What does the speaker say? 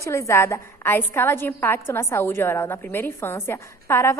Utilizada a escala de impacto na saúde oral na primeira infância para